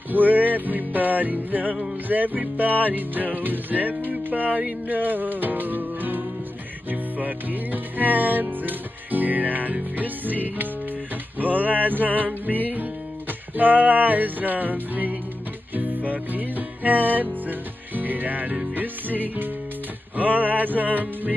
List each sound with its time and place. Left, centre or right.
0.1 s music: right
11.3 s a sound: right
12.4 s music: right